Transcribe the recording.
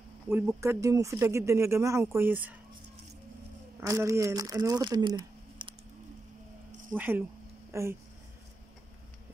والبوكات دي مفيدة جدا يا جماعة وكويسة، على ريال، أنا واخدة منها وحلو اهي.